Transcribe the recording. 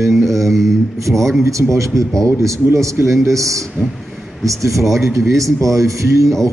Fragen wie zum Beispiel Bau des Urlaubsgeländes, ja, ist die Frage gewesen bei vielen auch.